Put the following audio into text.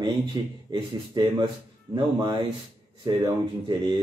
Esses temas não mais serão de interesse.